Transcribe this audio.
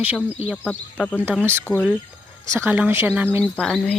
Siya umiiyak papuntang school. Saka lang siya namin paano.